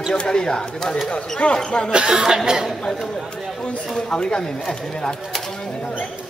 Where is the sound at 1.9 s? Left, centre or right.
Right.